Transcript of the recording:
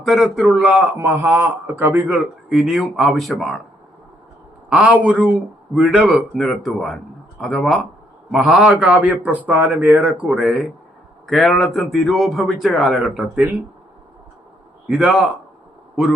അത്തരത്തിലുള്ള മഹാകവികൾ ഇനിയും ആവശ്യമാണ്. ആ ഒരു വിടവ് നികത്തുവാൻ, അഥവാ മഹാകാവ്യ പ്രസ്ഥാനം ഏറെക്കുറെ കേരളത്തിൽ തിരോഭവിച്ച കാലഘട്ടത്തിൽ ഇതാ ഒരു